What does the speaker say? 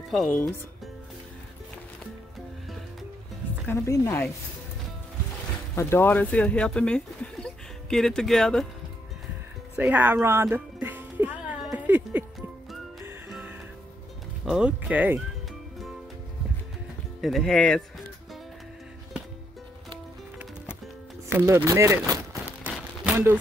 Poles. It's gonna be nice. My daughter's here helping me get it together. Say hi, Rhonda. Hi. Okay. And it has some little netted windows.